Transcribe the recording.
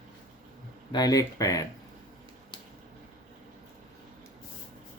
ได้เลข 8